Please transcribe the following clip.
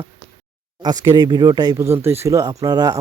আজকের এই ভিডিওটা এই পর্যন্তই ছিল। আপনারা।